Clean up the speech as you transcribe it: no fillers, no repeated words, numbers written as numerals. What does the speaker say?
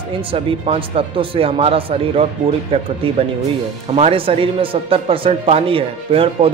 इन सभी 5 तत्वों से हमारा शरीर और पूरी प्रकृति बनी हुई है। हमारे शरीर में 70% पानी है। पेड़ पौधे।